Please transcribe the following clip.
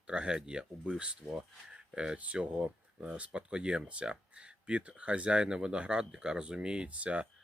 Трагедія, убивство цього спадкоємця. Під хазяїном виноградника розуміється.